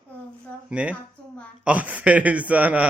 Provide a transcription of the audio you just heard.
Buldum. Ne? Kaplumbağa. Aferin sana.